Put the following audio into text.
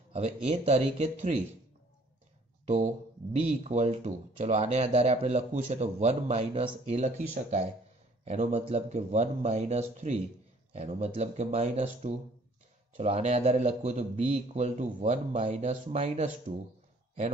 હવે એ તરીકે થ્રી, તો બી ઇક્વલ ટુ, ચલો, આને આધારે આપણે લખવું છે તો વન માઇનસ એ લખી શકાય. એનો મતલબ કે one minus three, એનો મતલબ કે માઇનસ ટુ. ચલો, આને આધારે લખવું હોય તો b equal to one minus minus two. એનો